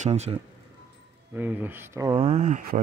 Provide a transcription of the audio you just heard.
Sunset. There's a star.